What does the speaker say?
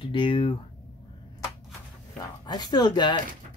To do. So I still got